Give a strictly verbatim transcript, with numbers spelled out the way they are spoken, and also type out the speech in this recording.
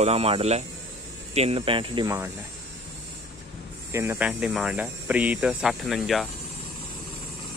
चौदां मॉडल ऐ, तिन्न पैंठ डिमांड ऐ, तिन्न पैंठ डिमांड ऐ। प्रीत सट्ठ नंजा।